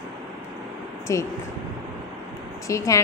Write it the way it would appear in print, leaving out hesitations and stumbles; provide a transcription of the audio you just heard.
Take. Take.